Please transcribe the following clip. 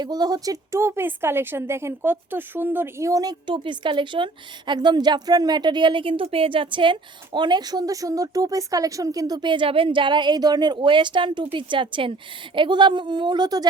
এগুলো হচ্ছে two piece collection. দেখেন কত সুন্দর unique two piece collection, একদম জাফরান ম্যাটেরিয়ালে কিন্তু পেয়ে যাচ্ছেন। অনেক সুন্দর সুন্দর two piece collection কিন্তু পেয়ে যাবেন যারা এই ধরনের western two piece চাচ্ছেন। এগুলা মূলত।